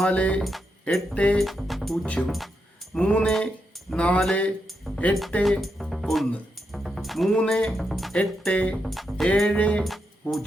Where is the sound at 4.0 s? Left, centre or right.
Left.